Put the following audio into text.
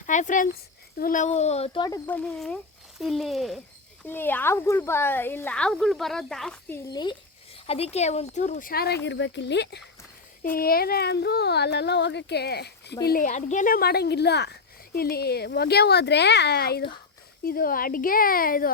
Hi friends, ಇವಾಗ ನಾವು ತೋಟಕ್ಕೆ ಬಂದಿದ್ದೀವಿ. ಇಲ್ಲಿ ಹಾವುಗಳು ಬರೋದು ಜಾಸ್ತಿ ಇಲ್ಲಿ. ಅದಕ್ಕೆ ಒಂಚೂರು ಹುಷಾರಾಗಿರ್ಬೇಕು ಇಲ್ಲಿ. ಏನೇ ಅಂದರೂ ಅಲ್ಲೆಲ್ಲ ಹೋಗೋಕ್ಕೆ ಇಲ್ಲಿ ಅಡುಗೆನೇ ಮಾಡೋಂಗಿಲ್ಲ. ಇಲ್ಲಿ ಹೊಗೆ ಹೋದರೆ ಇದು ಅಡುಗೆ ಇದು.